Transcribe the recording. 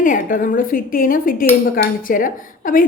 കേട്ടോ നമ്മൾ ഫിറ്റ് ചെയ്യുമ്പോൾ കാണിച്ചു തരാം. അപ്പോൾ.